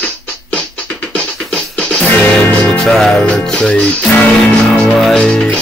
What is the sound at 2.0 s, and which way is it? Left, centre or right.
Music, left.